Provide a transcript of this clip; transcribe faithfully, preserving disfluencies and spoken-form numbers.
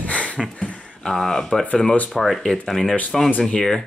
uh, but for the most part, it, I mean, there's phones in here.